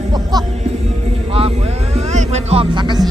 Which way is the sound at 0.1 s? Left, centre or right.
Centre.